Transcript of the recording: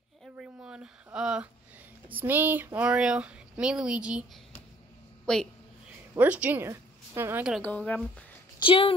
Everyone, it's me, Mario, it's me, Luigi. Wait, where's Junior? I gotta go grab him. Junior!